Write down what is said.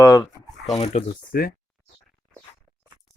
Tomato ধরছে।